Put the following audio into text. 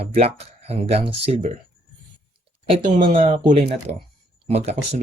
Black hanggang silver. Itong mga kulay na to, magkakasunod.